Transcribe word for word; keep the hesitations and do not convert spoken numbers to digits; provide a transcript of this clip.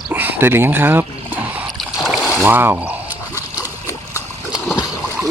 ได้หรือยังครับ ว้าว